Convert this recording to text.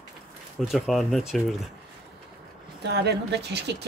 Ocak haline çevirdi. Daha ben orada keşkek.